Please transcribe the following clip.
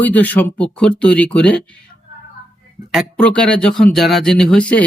অবৈধ সম্পর্ক তৈরি করে এক প্রকারে যখন জানাজানি হয়েছে।